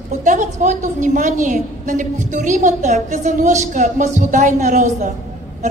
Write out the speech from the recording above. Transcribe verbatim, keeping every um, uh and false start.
Отдават своето внимание на неповторимата казанлъшка маслодайна роза.